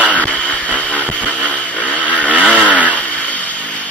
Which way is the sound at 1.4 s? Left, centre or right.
Left.